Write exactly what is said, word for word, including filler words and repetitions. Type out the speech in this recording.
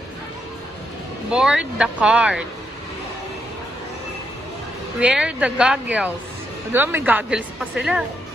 Board the cart. Wear the goggles. Di ba may goggles pa sila?